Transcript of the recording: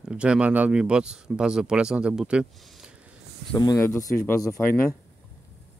German Army Boots, bardzo polecam te buty. Są one dosyć bardzo fajne.